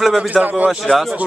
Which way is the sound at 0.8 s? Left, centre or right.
Centre.